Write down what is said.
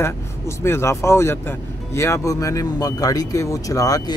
है उसमें इजाफा हो जाता है। ये अब मैंने गाड़ी के वो चला के।